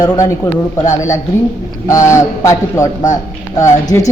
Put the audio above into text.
Naroda Nikol road પર આવેલા green party પ્લોટમાં જે જે.